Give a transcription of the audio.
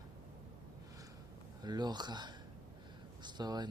Льоха, вставай.